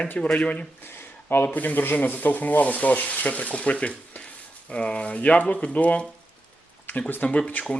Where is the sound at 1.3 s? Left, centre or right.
Left.